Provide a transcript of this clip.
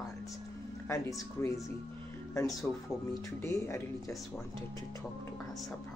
And it's crazy. And so for me today, I really just wanted to talk to us about.